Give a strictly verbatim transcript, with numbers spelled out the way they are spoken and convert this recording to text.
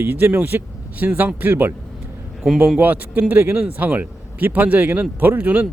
이재명식 신상필벌, 공범과 측근들에게는 상을, 비판자에게는 벌을 주는.